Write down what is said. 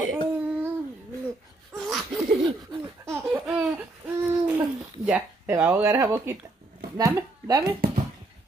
Ya, se va a ahogar esa boquita. Dame, dame.